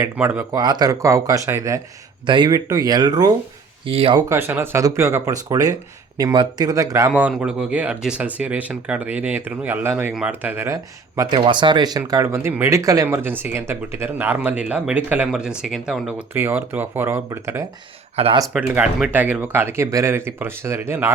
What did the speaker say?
Head ಮಾಡಬೇಕು, ಆ ಥರಕ್ಕೂ ಅವಕಾಶ ಇದೆ. ದಯವಿಟ್ಟು ಎಲ್ಲರೂ ಈ ಅವಕಾಶನ ಸದುಪಯೋಗ ಪಡಿಸ್ಕೊಳ್ಳಿ. ನಿಮ್ಮ ಹತ್ತಿರದ ಗ್ರಾಮವನ್ಗಳಿಗೆ ಹೋಗಿ ಅರ್ಜಿ ಸಲ್ಲಿಸಿ. ರೇಷನ್ ಕಾರ್ಡ್ ಏನೇ ಇದ್ರೂ ಎಲ್ಲನೂ ಈಗ ಮಾಡ್ತಾಯಿದ್ದಾರೆ. ಮತ್ತು ಹೊಸ ರೇಷನ್ ಕಾರ್ಡ್ ಬಂದು ಮೆಡಿಕಲ್ ಎಮರ್ಜೆನ್ಸಿಗೆ ಅಂತ ಬಿಟ್ಟಿದ್ದಾರೆ. ನಾರ್ಮಲ್ ಇಲ್ಲ, ಮೆಡಿಕಲ್ ಎಮರ್ಜೆನ್ಸಿಗೆ ಅಂತ ಒಂದು 3 ಅವರ್ ಅಥವಾ 4 ಅವರ್ ಬಿಡ್ತಾರೆ. ಅದು ಹಾಸ್ಪಿಟ್ಲಿಗೆ ಅಡ್ಮಿಟ್ ಆಗಿರ್ಬೇಕು, ಅದಕ್ಕೆ ಬೇರೆ ರೀತಿ ಪ್ರೊಸೀಜರ್ ಇದೆ.